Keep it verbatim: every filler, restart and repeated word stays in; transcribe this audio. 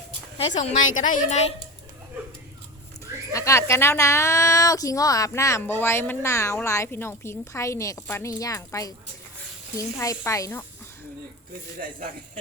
ให้ส่งไม้ก็ได้อยู่ใน อากาศก็หนาวหนาวๆขี้งออาบน้ำบ่ไหวมันหนาวหลายพี่น้องพิงไพ่เนี่ยกับปานนี่ย่างไป พิงไพ่ไปเนาะ คือสิได้สั่ง